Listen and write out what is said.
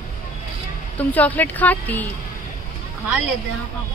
तुम चॉकलेट खाती? खा लेते हैं।